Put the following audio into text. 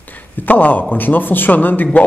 E tá lá, ó, continua funcionando igual.